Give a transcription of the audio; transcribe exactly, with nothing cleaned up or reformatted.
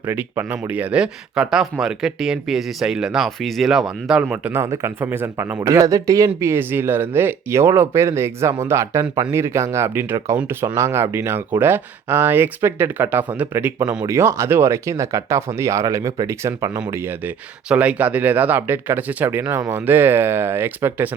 Predict பண்ண முடியாது. Cut off mark TNPSC சைட்லேருந்து அஃபீஷியலாக வந்தால் மட்டும்தான் வந்து கன்ஃபர்மேஷன் பண்ண முடியும். அது டிஎன்பிஎஸ்சியிலேருந்து எவ்வளோ பேர் இந்த எக்ஸாம் வந்து அட்டன் பண்ணியிருக்காங்க அப்படின்ற கவுண்ட் சொன்னாங்க அப்படின்னா கூட expected cut off வந்து ப்ரெடிக்ட் பண்ண முடியும். அது வரைக்கும் இந்த கட் ஆஃப் வந்து யாராலையுமே ப்ரெடிக்ஷன் பண்ண முடியாது. ஸோ லைக் அதில் ஏதாவது அப்டேட் கிடச்சிச்சு அப்படின்னா நம்ம வந்து எக்ஸ்பெக்டேஷன்.